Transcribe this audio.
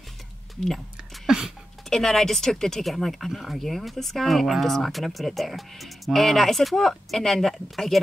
No. And then I just took the ticket. I'm like, I'm not arguing with this guy. Oh, wow. I'm just not going to put it there. Wow. And I said, well, and then I get